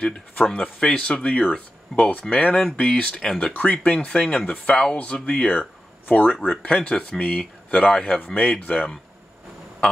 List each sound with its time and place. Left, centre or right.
0.5 s speech: centre
5.5 s a sound: left
6.3 s speech: centre